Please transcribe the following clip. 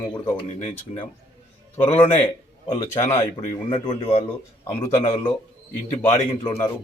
కూడా నిర్ణయించుకున్నాం. త్వరలోనే వాళ్ళు చాలా ఇప్పుడు ఉన్నటువంటి వాళ్ళు అమృతనగర్లో ఇంటి బాడిగింట్లో ఉన్నారు.